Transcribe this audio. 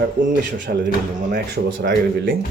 1900 সালের বিল্ডিং, মানে 100 বছর আগের বিল্ডিং।